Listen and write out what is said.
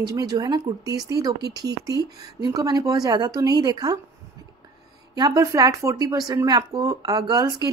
में जो है ना कुर्तीज़ थी जो कि ठीक थी, जिनको मैंने बहुत ज़्यादा तो नहीं देखा। यहाँ पर फ्लैट 40% में आपको गर्ल्स के।